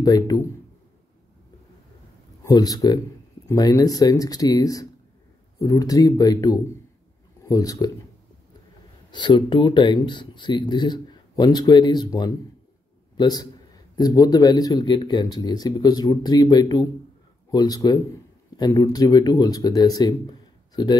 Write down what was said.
By 2 whole square minus sin 60 is root 3 by 2 whole square. So 2 times, see, this is 1 square is 1 plus this, both the values will get cancelled here. See, because root 3 by 2 whole square and root 3 by 2 whole square, they are same. So